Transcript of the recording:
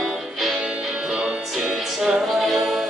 เพราะที่เธอ